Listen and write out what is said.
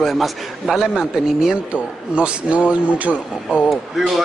Lo demás, darle mantenimiento, no es mucho.